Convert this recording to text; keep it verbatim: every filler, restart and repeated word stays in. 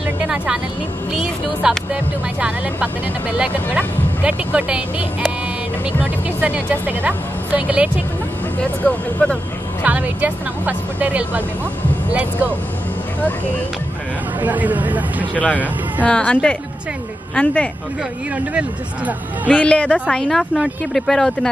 ఉంటే నా ఛానల్ని please do subscribe to my channel and పక్కనే ఉన్న బెల్ ఐకాన్ కూడా గట్టి కొట్టేయండి. అండ్ మీకు నోటిఫికేషన్స్ అన్నీ వచ్చేస్తాయి కదా. సో ఇంకా లేట్ చేయకుండా let's go, వెళ్ళిపోదాం. చాలా వెయిట్ చేస్తున్నాము, ఫస్ట్ ఫుడ్ దగ్గర వెళ్ళిపోవాలి మేము. Let's go. Okay, ఇలాగా అంతే చేయండి, అంతే. ఈ రెండు వేలు జస్ట్ ఇలా. వీళ్ళు ఏదో సైన్ ఆఫ్ నోట్కి ప్రిపేర్ అవుతున్నారు.